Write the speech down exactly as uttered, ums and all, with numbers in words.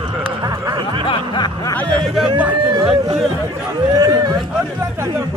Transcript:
Ayé yìí fẹ́ bàjẹ́.